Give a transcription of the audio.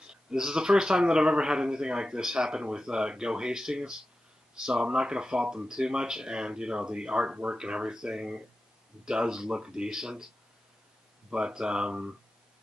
This is the first time that I've ever had anything like this happen with GoHastings, so I'm not going to fault them too much, and you know, the artwork and everything does look decent, but